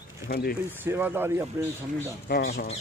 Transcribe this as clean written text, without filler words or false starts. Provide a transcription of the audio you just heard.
ہاں جی۔ وی سیوادار ای اپنے سمجھدا۔ ہاں، ہاں۔